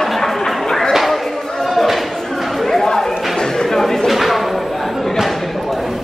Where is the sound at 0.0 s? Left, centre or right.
Centre.